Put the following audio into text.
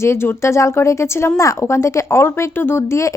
যে দুধটা জাল করে রেখেছিলাম না, ওখান থেকে অল্প একটু দুধ দিয়ে।